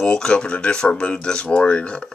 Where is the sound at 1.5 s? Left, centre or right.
Left.